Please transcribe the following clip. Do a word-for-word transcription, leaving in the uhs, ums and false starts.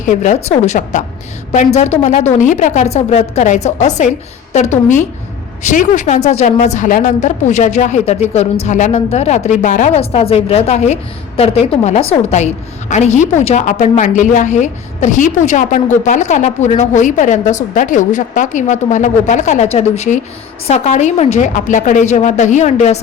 हे व्रत सोडू शकता. पण जर तुम्हाला दोन्ही प्रकारचं व्रत करायचं असेल तर तुम्ही श्रीकृष्णांचा जन्म झाल्यानंतर पूजा जी आहे तर ती करून झाल्यानंतर रात्री बारा वाजता जे व्रत आहे तर ते तुम्हाला सोडता येईल. आणि ही पूजा आपण मांडलेली आहे तर ही पूजा आपण गोपालकाला पूर्ण होईपर्यंत सुद्धा ठेवू शकता किंवा तुम्हाला गोपालकालाच्या दिवशी सकाळी म्हणजे आपल्याकडे जेव्हा दही अंडे असं.